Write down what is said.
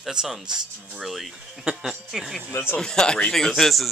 That sounds really... That sounds I think rapist. this is.